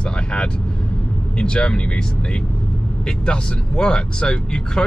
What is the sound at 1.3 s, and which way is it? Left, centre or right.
Speech, left.